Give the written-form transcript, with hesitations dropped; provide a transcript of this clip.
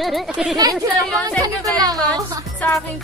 So, yun, thank you very much sa aking